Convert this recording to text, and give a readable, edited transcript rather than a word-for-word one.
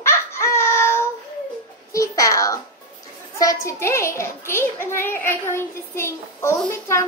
Uh-oh! He fell. So today, Gabe and I are going to sing Old MacDonald.